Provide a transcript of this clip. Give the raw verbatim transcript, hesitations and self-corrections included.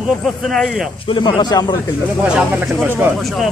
الغرفة الصناعية. شكون اللي ما بغاش يعمر لك الماء؟ ما بغاش يعمر لك الماء شكون؟